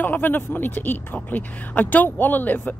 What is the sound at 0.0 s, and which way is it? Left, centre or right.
Speech, left.